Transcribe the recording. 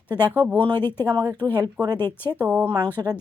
তো দেখো বোন ওই দিক থেকে আমাকে একটু হেল্প করে দিচ্ছে। তো মাংসটা।